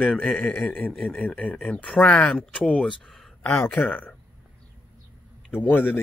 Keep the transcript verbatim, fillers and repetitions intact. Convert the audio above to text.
And, and, and, and, and, and, and primed towards our kind. The ones that